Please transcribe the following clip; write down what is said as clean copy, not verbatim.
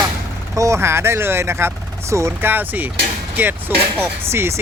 โทรหาได้เลยนะครับ 094 706 44